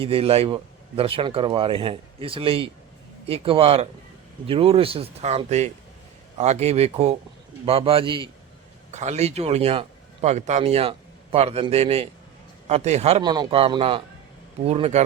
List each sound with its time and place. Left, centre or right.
0.0 s a man's voice: right